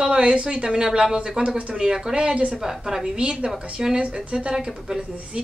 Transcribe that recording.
Todo eso, y también hablamos de cuánto cuesta venir a Corea, ya sea para vivir, de vacaciones, etcétera, qué papeles necesitas.